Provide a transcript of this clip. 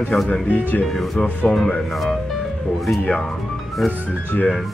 调整理解，比如说风门啊、火力啊、跟时间。